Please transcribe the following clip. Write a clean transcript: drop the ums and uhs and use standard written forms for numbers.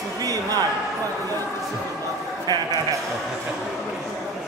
Mari.